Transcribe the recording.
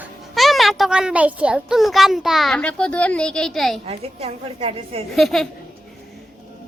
আমার তো কান্দাইছে, তুমি কান্দা। আমরা কদু এমনি কেইটাই। আজ কেমন করে কাটেছে।